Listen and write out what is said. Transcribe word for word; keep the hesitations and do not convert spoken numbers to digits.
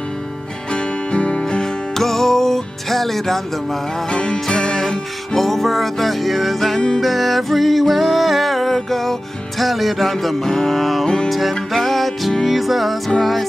Go tell it on the mountain, over the hills and everywhere. Go tell it on the mountain that Jesus Christ.